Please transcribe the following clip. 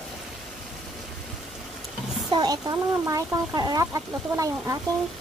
So, ito mga Marikong kaurap at luto na yung ating